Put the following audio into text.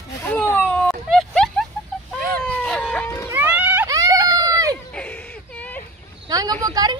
நாங்க இப்போ கரும்பு.